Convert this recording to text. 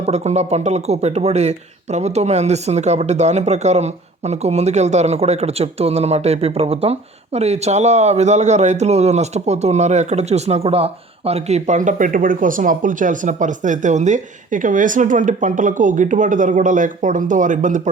పడకుండా పంటలకు పెట్టుబడి ప్రభుత్వమే అందిస్తుంది కాబట్టి దాని ప్రకారం మనకు ముందుకెళ్తారని కూడా ఇక్కడ చెప్తూ ఉందన్నమాట ఏపీ ప్రభుత్వం. మరి చాలా విధాలుగా రైతులు నష్టపోతూ ఉన్నారు. ఎక్కడ చూసినా కూడా వారికి పంట పెట్టుబడి కోసం అప్పులు చేయాల్సిన పరిస్థితి అయితే ఉంది. ఇక వేసినటువంటి పంటలకు గిట్టుబాటు ధర కూడా లేకపోవడంతో వారు ఇబ్బంది.